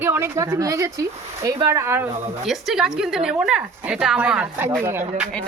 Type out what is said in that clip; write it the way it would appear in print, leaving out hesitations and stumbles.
অনেক গাছ নিয়ে গেছি, এইবার আর এসছে গাছ কিনতে নেবো না, এটা আমার। তাই নিয়ে গেলাম। এটা।